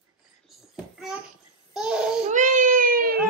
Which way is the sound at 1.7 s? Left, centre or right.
Centre.